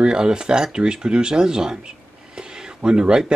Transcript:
Are the factories produce enzymes. When the right